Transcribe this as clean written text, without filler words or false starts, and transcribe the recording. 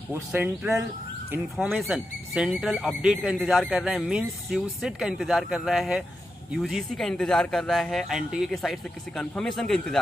वो central information, central update का इंतजार कर रहा है, मीन्स सीयूसेट का इंतजार कर रहा है, यूजीसी का इंतजार कर रहा है, एनटीए के साइड से किसी कंफर्मेशन का इंतजार।